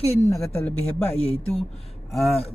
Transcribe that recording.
Mungkin nak kata lebih hebat iaitu.